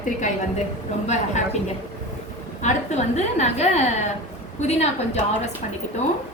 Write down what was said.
கத்திரிக்காய் வந்து ரொம்ப ஹாப்பிங்க. அடுத்து வந்து நாங்கள் புதினா கொஞ்சம் ஹார்வெஸ்ட் பண்ணிக்கிட்டோம்.